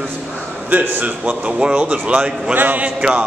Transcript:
This is what the world is like without God.